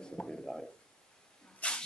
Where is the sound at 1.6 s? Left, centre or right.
Left.